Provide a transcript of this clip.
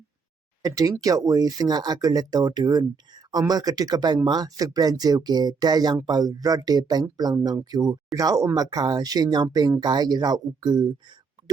Ading kyo ui singa akule to tun. Ong ma ka tik ka bang ma sik pren cheu ke da yang pau rot de peng plang nong khiu. Rau um ma kha shi nyang peng kai rau u ku.